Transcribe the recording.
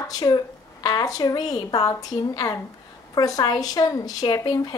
Archery Brow Tint and Precision Shaping.